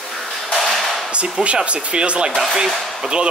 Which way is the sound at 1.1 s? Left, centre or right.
Right.